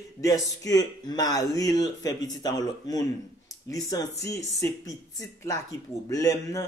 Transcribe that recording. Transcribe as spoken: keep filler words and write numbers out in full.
dèske mari l fè pitit a yon lòt moun. Li santi se pitit la ki pwoblèm nan.